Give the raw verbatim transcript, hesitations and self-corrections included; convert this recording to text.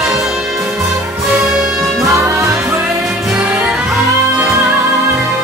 My breaking heart.